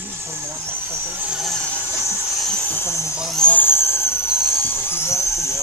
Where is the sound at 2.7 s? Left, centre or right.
Left.